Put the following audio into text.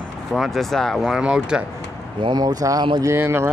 Front to side. One more time. One more time again around.